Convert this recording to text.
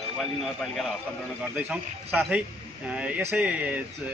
वालिङ नगरपालिकालाई हस्तान्तरण गर्दैछौँ। साथै यसै।